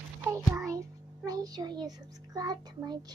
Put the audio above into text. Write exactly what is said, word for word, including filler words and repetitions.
Hey guys, make sure you subscribe to my channel.